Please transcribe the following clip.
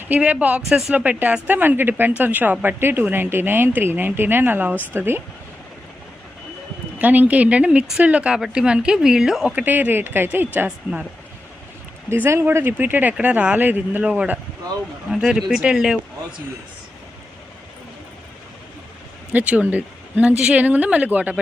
ఇవే బాక్సెస్లో పెట్టేస్తే మనకి depends on shop బట్టి 299, 399 అలా వస్తుంది. కానీ ఇంకేంటంటే మిక్స్డ్లో కాబట్టి మనకి వీళ్ళు ఒకటే రేట్కి అయితే ఇచ్చేస్తున్నారు. డిజైన్ కూడా రిపీటెడ్ ఎక్కడ రాలేదు ఇందులో కూడా. అంటే రిపీటెడ్ లేవు. All singles. ఇది చూడండి, మంచి షైనింగ్ ఉంది. మళ్ళీ గోటా.